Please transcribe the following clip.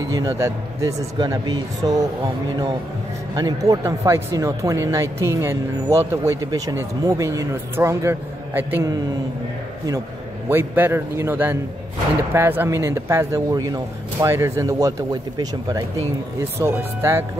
You know that this is gonna be so, you know, an important fight, you know, 2019, and welterweight division is moving, you know, stronger. I think, you know, way better, you know, than in the past. I mean, in the past there were, you know, fighters in the welterweight division, but I think it's so stacked.